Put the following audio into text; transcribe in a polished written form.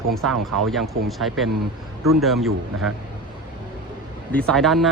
โครงสร้างของเขายังคงใช้เป็นรุ่นเดิมอยู่นะฮะ ดีไซน์ด้านหน้า